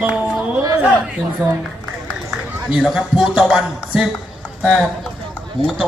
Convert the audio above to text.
โอ้ย เป็นทรง นี่แหละครับภูตะวัน 10-8 ภูตะ